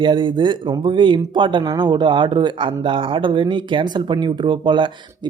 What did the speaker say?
இது ரொம்பவே இம்பார்ட்டண்டான ஒரு ஆர்டர், அந்த ஆர்டரை நீ கேன்சல் பண்ணி விட்டுருவ போல.